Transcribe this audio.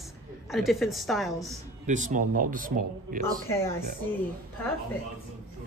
And the different styles. This small now, the small. Yes. Okay, I see. Perfect.